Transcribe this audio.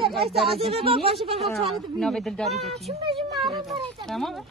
Navê dildarî de çi? Tamam.